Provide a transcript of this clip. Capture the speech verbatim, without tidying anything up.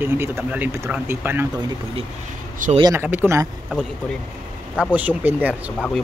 Hindi to tanggalin, piturahan tipan lang to, hindi pwede. So yan, nakabit ko na. Tapos ito rin. Tapos yung fender. So bago yung